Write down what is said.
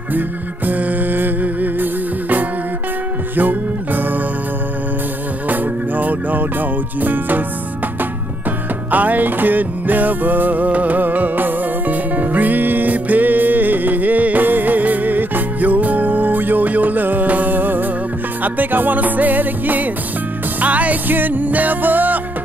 Repay your love. No, no, no, Jesus. I can never repay your love. I think I want to say it again. I can never.